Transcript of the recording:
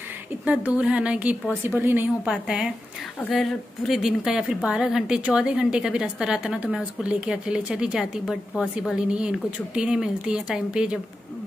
इतना दूर है ना कि पॉसिबल ही नहीं हो पाता है। अगर पूरे दिन का या फिर 12 घंटे 14 घंटे का भी रास्ता रहता ना तो मैं उसको लेके अकेले चली जाती, बट पॉसिबल ही नहीं है, इनको छुट्टी नहीं मिलती है टाइम पे। जब।